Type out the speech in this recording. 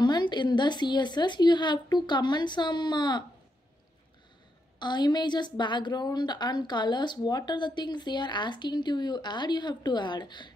Comment in the CSS, you have to comment some images, background and colors. What are the things they are asking to you add, you have to add.